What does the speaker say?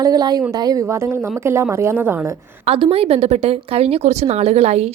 നാളുകളായി ഉണ്ടായ വിവാദങ്ങൾ നമുക്കെല്ലാം അറിയാവുന്നതാണ്. അതുമായി ബന്ധപ്പെട്ട് കഴിഞ്ഞ കുറച്ച് നാളുകളായി.